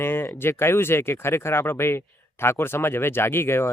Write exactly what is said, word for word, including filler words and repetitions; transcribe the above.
જે કહ્યું છે કે ખરેખર આપણો ભાઈ ઠાકોર સમાજ હવે જાગી ગયો.